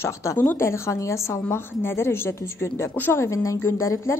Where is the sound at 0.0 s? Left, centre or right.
Left.